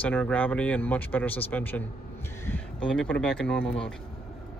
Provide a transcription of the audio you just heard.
Center of gravity and much better suspension. But let me put it back in normal mode.